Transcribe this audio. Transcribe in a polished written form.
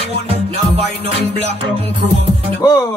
Now buy nothing black, nothing chrome. Whoa.